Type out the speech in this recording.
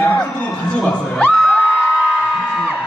야광봉을 가지고 왔어요.